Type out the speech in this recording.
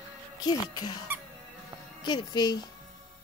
Get it, girl. Get it, Fee.